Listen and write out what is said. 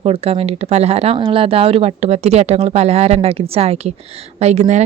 കൊടുക്കാൻ വേണ്ടിയിട്ട്. പലഹാരം ഞങ്ങളത് ആ ഒരു വട്ടുപത്തിരി ആട്ടോ ഞങ്ങൾ പലഹാരം ഉണ്ടാക്കിയത് ചായക്ക്. വൈകുന്നേരം.